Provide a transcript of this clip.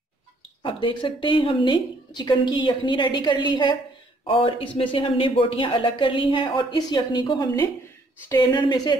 आप देख सकते हैं हमने चिकन की यखनी रेडी कर ली है और इसमें से हमने बोटियां अलग कर ली हैं और इस यखनी को हमने स्ट्रेनर में से।